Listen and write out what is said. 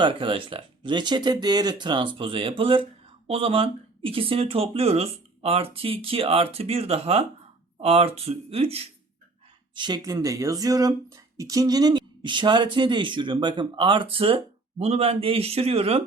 Arkadaşlar, reçete değeri transpoze yapılır. O zaman ikisini topluyoruz. Artı 2 artı 1 daha artı 3 şeklinde yazıyorum. İkincinin işaretini değiştiriyorum. Bakın artı, bunu ben değiştiriyorum.